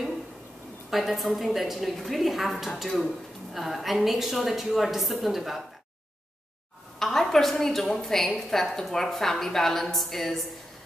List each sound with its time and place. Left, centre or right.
0.8 s a woman's voice: centre
7.0 s a woman's voice: centre